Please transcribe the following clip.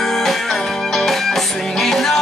Singing.